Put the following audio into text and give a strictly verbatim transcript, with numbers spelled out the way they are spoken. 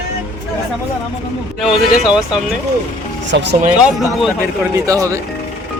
বসেছে সবার সামনে। সবসময় সব ঢুকবো। বের করে নিতে হবে।